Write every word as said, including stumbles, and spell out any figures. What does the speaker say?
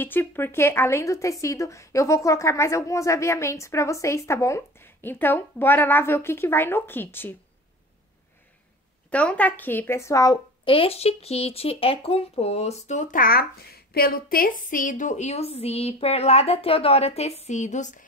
Porque além do tecido, eu vou colocar mais alguns aviamentos pra vocês, tá bom? Então, bora lá ver o que que vai no kit. Então, tá aqui, pessoal, este kit é composto, tá? Pelo tecido e o zíper lá da Teodora Tecidos.